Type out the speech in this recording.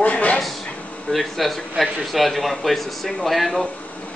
Press. For this exercise, you want to place a single handle.